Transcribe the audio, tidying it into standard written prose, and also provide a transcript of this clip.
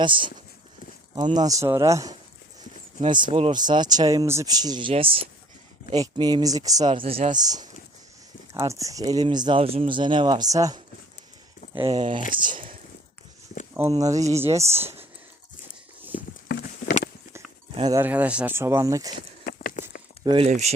Ondan sonra nasip olursa çayımızı pişireceğiz. Ekmeğimizi kızartacağız. Artık elimizde avucumuzda ne varsa evet, onları yiyeceğiz. Evet arkadaşlar, çobanlık böyle bir şey.